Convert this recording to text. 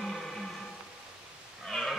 (no speech)